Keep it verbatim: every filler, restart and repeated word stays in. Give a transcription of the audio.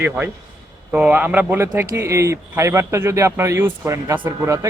হয়। তো আমরা বলে থাকি এই ফাইবারটা যদি আপনারা ইউজ করেন গাছের গোড়াতে।